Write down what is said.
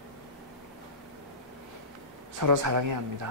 서로 사랑해야 합니다.